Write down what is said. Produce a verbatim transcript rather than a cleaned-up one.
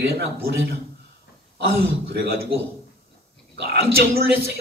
이래나 뭐래나. 아유, 그래가지고 깜짝 놀랐어요.